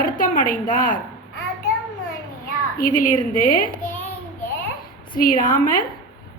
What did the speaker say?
வருத்தமடைந்தார். இதிலிருந்து ஸ்ரீராமர்.